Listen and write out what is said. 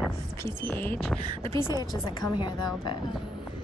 PCH. The PCH doesn't come here though, but.